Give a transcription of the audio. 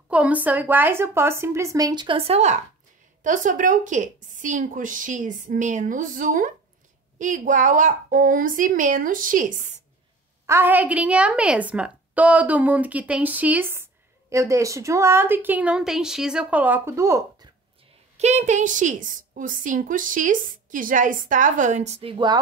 Como são iguais, eu posso simplesmente cancelar. Então, sobrou o quê? 5x menos 1 igual a 11 menos x. A regrinha é a mesma. Todo mundo que tem x, eu deixo de um lado e quem não tem x, eu coloco do outro. Quem tem x? O 5x, que já estava antes do igual.